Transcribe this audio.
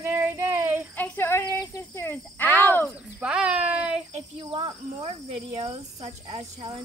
Day. Extraordinary Sisters out. Bye. If you want more videos such as challenge.